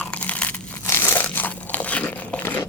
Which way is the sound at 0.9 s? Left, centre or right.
Left.